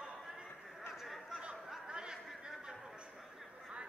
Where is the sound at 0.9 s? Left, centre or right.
Centre.